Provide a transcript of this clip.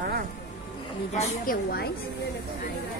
Mirad qué guay.